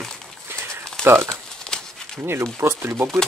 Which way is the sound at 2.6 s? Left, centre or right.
Right.